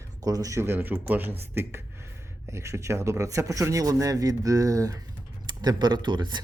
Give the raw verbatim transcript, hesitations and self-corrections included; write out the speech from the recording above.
В кожну щілиночку, в кожен стик. А якщо тяга добра. Це почорніло не від е, температури. Це